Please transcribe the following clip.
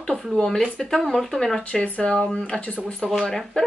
Molto fluo, me li aspettavo molto meno acceso questo colore, però.